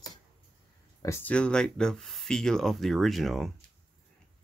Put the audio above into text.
I still like the feel of the original.